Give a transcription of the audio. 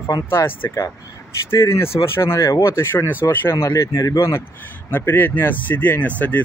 Фантастика. 4 несовершеннолетних. Вот еще несовершеннолетний ребенок на переднее сиденье садится.